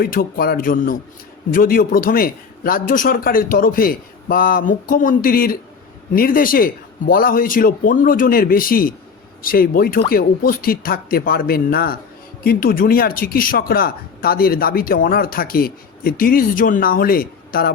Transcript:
বৈঠক করার জন্য। যদিও প্রথমে রাজ্য সরকারের তরফে বা মুখ্যমন্ত্রীর নির্দেশে বলা হয়েছিল 15 জনের বেশি সেই বৈঠকে উপস্থিত থাকতে পারবেন না, কিন্তু জুনিয়র চিকিৎসকরা তাদের দাবিতে অনড় থাকে যে 30 জন না হলে তারা।